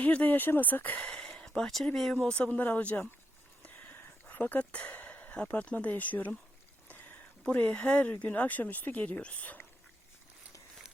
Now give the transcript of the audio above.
Şehirde yaşamasak, bahçeli bir evim olsa bunları alacağım. Fakat apartmanda yaşıyorum. Buraya her gün akşamüstü geliyoruz.